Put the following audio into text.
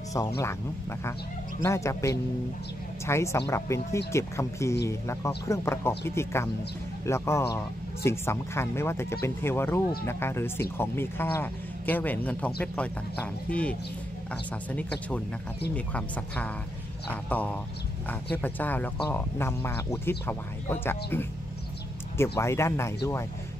สองหลังนะคะ น่าจะเป็นใช้สำหรับเป็นที่เก็บคัมภีร์ แล้วก็เครื่องประกอบพิธีกรรม แล้วก็สิ่งสำคัญไม่ว่าแต่จะเป็นเทวรูปนะคะ หรือสิ่งของมีค่าแก้วแหวนเงินทองเพชรพลอยต่างๆ ที่ ศาสนิกชนนะคะที่มีความศรัทธา ต่อ เทพเจ้าแล้วก็นำมาอุทิศถวายก็จะ เก็บไว้ด้านในด้วย